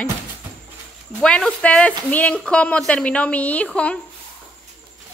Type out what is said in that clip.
Bueno, ustedes miren cómo terminó mi hijo.